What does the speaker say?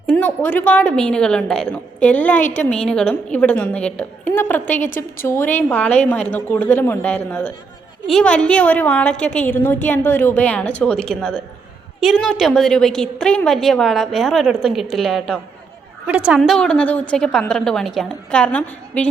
ഇന്ന് ഒരുപാട് മീനുകളുണ്ടായിരുന്നു. എല്ലാ ഐറ്റം മീനുകളും ഇവിടെ നിന്ന് കിട്ടും. ഇന്ന് പ്രത്യേകിച്ചും ചൂരയും വാളയുമായിരുന്നു കൂടുതലും ഉണ്ടായിരുന്നത്. ഈ വലിയ ഒരു വാളയ്ക്കൊക്കെ 250 രൂപയാണ് ചോദിക്കുന്നത്. 250 രൂപയ്ക്ക് ഇത്രയും വലിയ വാള വേറൊരിടത്തും കിട്ടില്ല കേട്ടോ. ഇവിടെ ചന്ത കൂടുന്നത് ഉച്ചയ്ക്ക് 12 മണിക്കാണ്. കാരണം.